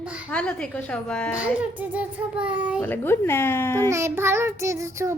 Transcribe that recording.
ভালো থেকো সবাই। ভালো থেকো সবাই। বলে গুড নাইট। ভালো থেকো।